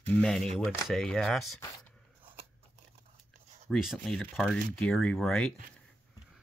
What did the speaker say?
Many would say yes. Recently departed Gary Wright.